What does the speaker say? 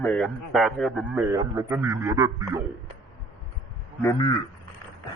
อนๆปลาทอดร้อนๆแล้วก็มีเนื้อแดดเดียว แล้วนี่